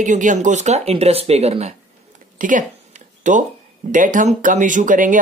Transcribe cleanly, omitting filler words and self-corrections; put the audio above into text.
क्योंकि हमको उसका इंटरेस्ट पे करना है, ठीक है। तो डेट हम कम इशू करेंगे।